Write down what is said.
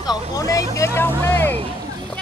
Có cô này chưa chồng đây.